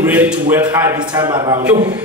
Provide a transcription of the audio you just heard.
Ready to work hard this time around.